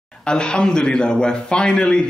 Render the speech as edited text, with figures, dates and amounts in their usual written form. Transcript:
Alhamdulillah, we're finally